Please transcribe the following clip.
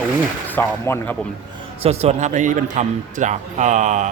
โอ้แซลมอนครับผมสดๆครับอันนี้เป็นทำจาก